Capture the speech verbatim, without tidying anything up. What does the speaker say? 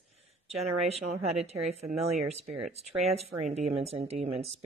generational hereditary familiar spirits, transferring demons and demon spirits.